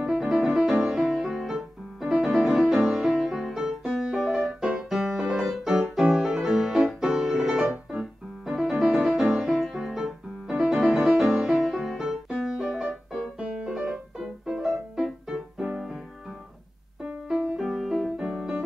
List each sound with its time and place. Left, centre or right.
0.0 s music: centre
7.9 s piano: centre
8.9 s music: centre
13.4 s music: centre
13.7 s music: centre
17.0 s music: right
17.6 s music: centre
18.3 s piano: centre